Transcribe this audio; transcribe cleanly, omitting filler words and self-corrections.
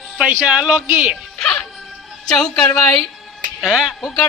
પૈસા આલો કી. ચહુ કરવા? હે? હું.